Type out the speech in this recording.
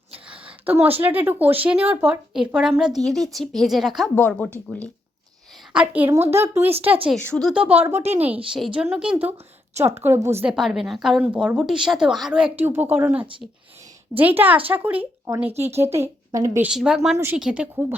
তো মশলাটা একটু কষিয়ে নেওয়ার পর এরপর আমরা দিয়ে দিচ্ছি ভেজে রাখা বরবটিগুলি। আর এর মধ্যেও টুইস্ট আছে, শুধু তো বরবটি নেই, সেই জন্য কিন্তু চট করে বুঝতে পারবে না, কারণ বরবটির সাথেও আরও একটি উপকরণ আছে, যেইটা আশা করি অনেকেই খেতে, মানে বেশিরভাগ মানুষই খেতে খুব।